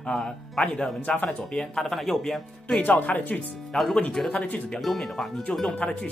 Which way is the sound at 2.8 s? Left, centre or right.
Left.